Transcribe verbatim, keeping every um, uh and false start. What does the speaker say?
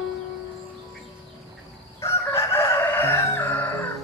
(no speech)